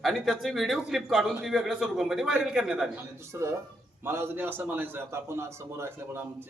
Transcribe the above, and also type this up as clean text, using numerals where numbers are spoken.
आणि त्याचे video clip काढून ती वेगळ्या स्वरूपामध्ये व्हायरल करण्यात आली. आणि दुसरं मला अजून असं म्हणायचं आहे, आता आपण आज समोर असल्यामुळे आमचे.